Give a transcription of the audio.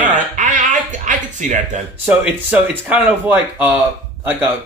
All right, I could see that then. So it's kind of like a.